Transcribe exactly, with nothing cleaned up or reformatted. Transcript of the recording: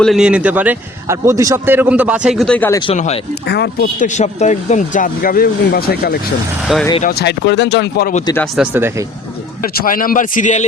বলে নিয়ে নিতে পারে। আর প্রতি সপ্তাহে এরকম তো বাছাইকৃতই কালেকশন হয়। আমার প্রত্যেক সপ্তাহে একদম জাত গাবি এবং বাসায় কালেকশন। তো এটাও সাইড করে দেন, চলুন পরবর্তীটা আস্তে আস্তে দেখাই। ছয় নাম্বার সিরিয়ালে।